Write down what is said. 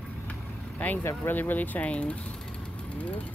Things have really, really changed.